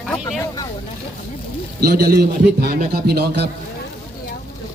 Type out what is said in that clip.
เราจะลืมอธิษฐานนะครับพี่น้องครับ